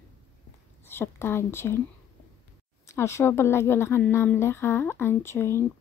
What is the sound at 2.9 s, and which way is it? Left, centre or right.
Speech, left.